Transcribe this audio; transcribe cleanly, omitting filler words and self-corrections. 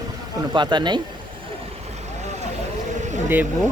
কোনো পাতা নেই। লেবু।